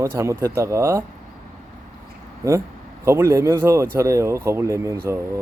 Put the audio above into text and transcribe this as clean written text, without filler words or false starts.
잘못했다가. 응? 겁을 내면서 저래요. 겁을 내면서.